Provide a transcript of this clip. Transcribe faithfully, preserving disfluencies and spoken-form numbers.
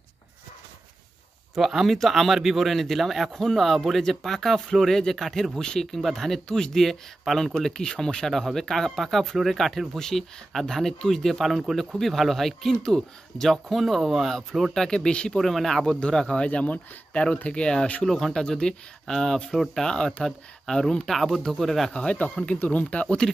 তো আমি তো আমার বিবরণী দিলাম। এখন বলে যে পাকা ফ্লোরে যে কাঠের ভুসি কিংবা ধানের তুষ দিয়ে পালন করলে কি সমস্যাটা হবে। পাকা ফ্লোরে কাঠের ভুসি আর ধানের তুষ দিয়ে পালন করলে খুবই ভালো হয়, কিন্তু যখন ফ্লোরটাকে বেশি পরিমাণে আবদ্ধ রাখা হয়, যেমন তেরো থেকে ষোলো ঘন্টা যদি ফ্লোরটা অর্থাৎ রুমটা আবদ্ধ করে রাখা হয়, তখন কিন্তু রুমটা অতিরিক্ত।